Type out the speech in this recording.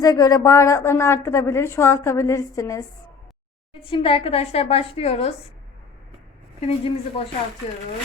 Size göre baharatlarını arttırabilir, çoğaltabilirsiniz. Evet, şimdi arkadaşlar başlıyoruz. Pirincimizi boşaltıyoruz.